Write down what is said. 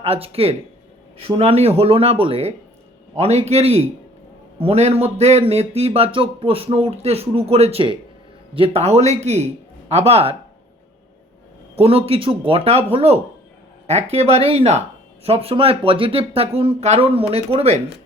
আজকের শুনানি হলো না বলে অনেকেরই মনের মধ্যে নেতিবাচক প্রশ্ন উঠতে শুরু করেছে যে তাহলে কি আবার কোনো কিছু গটাব হলো? একেবারেই না। সবসময় পজিটিভ থাকুন, কারণ মনে করবেন।